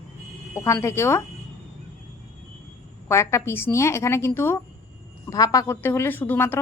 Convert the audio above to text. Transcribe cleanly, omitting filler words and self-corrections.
ওখান থেকেও কয়েকটা পিস নিয়ে, এখানে কিন্তু ভাপা করতে হলে শুধুমাত্র।